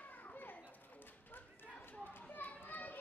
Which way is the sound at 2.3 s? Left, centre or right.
Left.